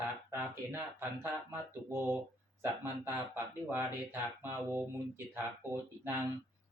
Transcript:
rāgena bandhamatthu vo, samantā parivāretha mā vo muñcittha koci naṃ.